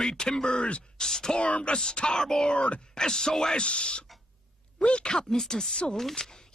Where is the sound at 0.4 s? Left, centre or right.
Left.